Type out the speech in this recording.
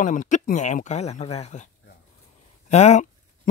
Này mình kích nhẹ một cái là nó ra thôi. Đó.